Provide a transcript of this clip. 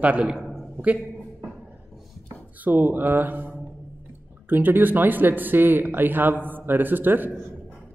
Parallelly. Okay, so to introduce noise, let's say I have a resistor.